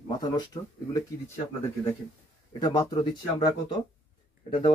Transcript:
মাথা নষ্ট, এগুলো কি দিচ্ছি আপনাদেরকে দেখেন। এটা মাত্র দিচ্ছি আমরা কত, এটা দেওয়া।